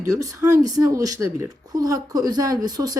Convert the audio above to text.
Diyoruz. Hangisine ulaşılabilir? Kul hakkı özel ve sosyal.